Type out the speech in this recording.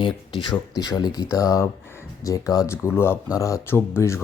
একটি শক্তিশালী কিতাব, যে কাজগুলো আপনারা 24।